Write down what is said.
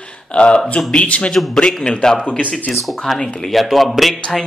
जो बीच में जो ब्रेक मिलता है आपको किसी चीज को खाने के लिए, या तो आप ब्रेक टाइम।